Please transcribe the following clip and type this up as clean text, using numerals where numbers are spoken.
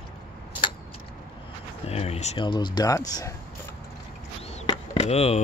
There, you see all those dots?